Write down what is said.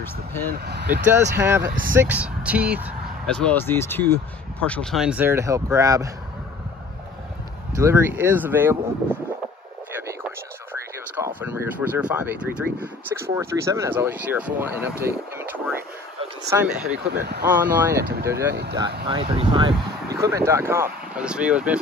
Here's the pin. It does have 6 teeth, as well as these 2 partial tines there to help grab. Delivery is available. If you have any questions, feel free to give us a call. Phone number here is 405-833-6437. As always, you see our full and update inventory of consignment heavy equipment online at www.i35equipment.com. This video has been.